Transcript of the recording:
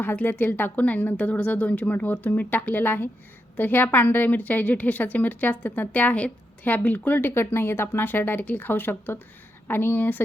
भाजल्या तेल टाकून आणि नंतर थोडंसं 2 चिमट वरतून मीठ टाकलेलं आहे. तर ह्या पांढऱ्या मिरच्या, जे ठेशाच्या मिरच्या असतात ना त्या आहेत, ह्या बिलकुल तिखट नाही आहेत, आपण अशा डायरेक्टली खाऊ शकतो. आणि.